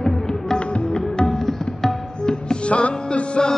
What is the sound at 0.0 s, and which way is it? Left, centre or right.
Music, centre.